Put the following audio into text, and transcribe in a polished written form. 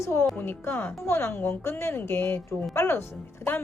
보니까 한 권 한 권 끝내는 게 좀 빨라졌습니다. 그 다음에.